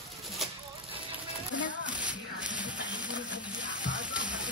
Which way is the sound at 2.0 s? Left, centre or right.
Centre.